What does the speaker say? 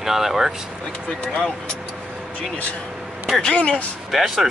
You know how that works? I can figure it out. Genius. You're a genius! Bachelor